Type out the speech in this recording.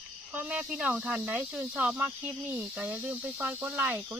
พ่อแม่พี่น้องท่านใดชื่นชอบมักคลิปนี้ก็อย่าลืมไปซอยกดไลค์กด